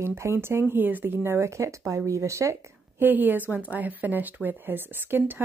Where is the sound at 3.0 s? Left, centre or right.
Right.